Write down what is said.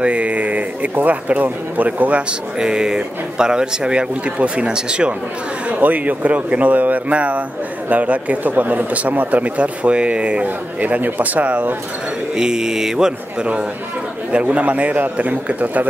De Ecogas, perdón, por Ecogas, para ver si había algún tipo de financiación. Hoy yo creo que no debe haber nada. La verdad que esto cuando lo empezamos a tramitar fue el año pasado y bueno, pero de alguna manera tenemos que tratar de